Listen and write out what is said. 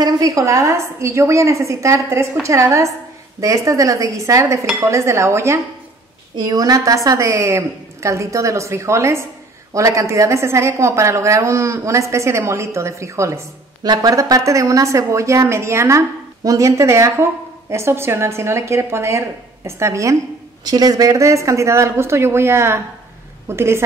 Enfrijoladas y yo voy a necesitar 3 cucharadas de estas de las de guisar de frijoles de la olla y una taza de caldito de los frijoles o la cantidad necesaria como para lograr una especie de molito de frijoles. La cuarta parte de una cebolla mediana, un diente de ajo, es opcional, si no le quiere poner está bien. Chiles verdes, cantidad al gusto, yo voy a utilizar.